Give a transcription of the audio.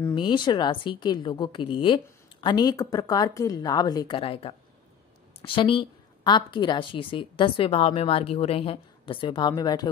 मेष राशि के लोगों के लिए अनेक प्रकार के लाभ लेकर आएगा। शनि आपकी राशि से 10वें भाव में मार्गी हो रहे हैं, 10वें भाव में बैठे।